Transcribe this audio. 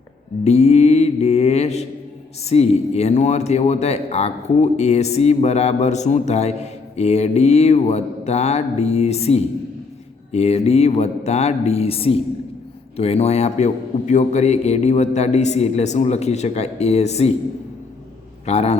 D dash C. એનો અર્થ એવો થાય, આખું એસી બરાબર શું થાય? એડી વત્તા ડીસી, એડી વત્તા ડીસી. તો એનો અહીંયા આપણે ઉપયોગ કરીએ કે એડી વત્તા ડીસી એટલે શું લખી શકાય? એસી. કારણ.